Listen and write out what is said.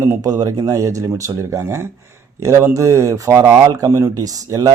30 வரைக்கும் தான் age limit சொல்லியிருக்காங்க. இதில் வந்து for all communities, எல்லா.